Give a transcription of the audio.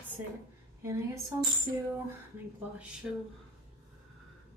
That's it. And I guess I'll do my gua sha.